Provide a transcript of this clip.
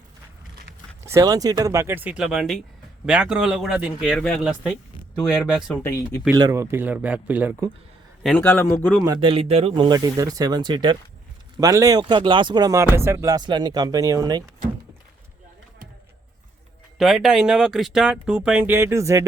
7 seater bucket సీట్ల బండి. Back రోలో కూడా దీనికి ఎయిర్ బ్యాగ్లు వస్తాయి. 2 ఎయిర్ బ్యాగ్స్ ఉంటాయి ఈ పిల్లర్ బ్యాక్ పిల్లర్కు. వెనకాల ముగ్గురు, మధ్యలో ఇద్దరు, ముంగటి ఇద్దరు. 7 సీటర్ బండ్లే ఒక్క గ్లాస్ కూడా మారలేదు సార్. గ్లాసులు అన్ని కంపెనీ ఉన్నాయి. Toyota Innova Crysta 2.8 Z.